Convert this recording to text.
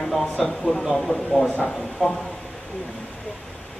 ដល់សិស្សគុណដល់ពុទ្ធបរិស័ទទាំងអស់។